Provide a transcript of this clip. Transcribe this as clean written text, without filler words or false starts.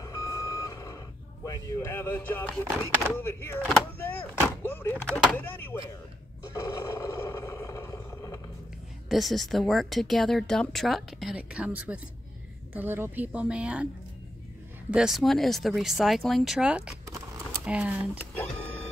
When you have a job, we can move it here or there. Load it, dump it anywhere. This is the Work Together dump truck, and it comes with the little people man. This one is the recycling truck, and